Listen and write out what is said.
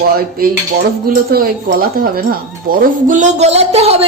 এই বরফগুলো তো গলাতে হবে না, বরফগুলো গলাতে হবে।